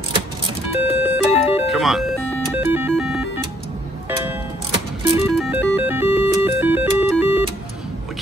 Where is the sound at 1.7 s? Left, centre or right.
Centre.